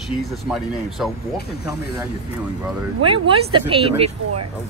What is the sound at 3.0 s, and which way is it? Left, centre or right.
Speech, centre.